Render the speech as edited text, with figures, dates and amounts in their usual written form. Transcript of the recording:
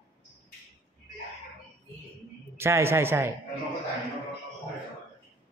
ใช่ใช่ใช่ เราเข้าใจเราเข้าใจ